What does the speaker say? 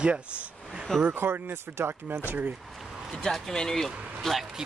Yes. We're recording this for documentary. The documentary of black people.